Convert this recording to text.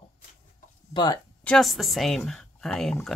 But just the same, I am going